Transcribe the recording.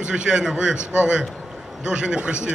Звичайно, ви склали дуже непрості.